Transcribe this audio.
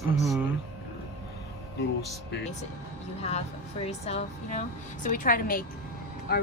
Little space you have for yourself, you know? So we try to make our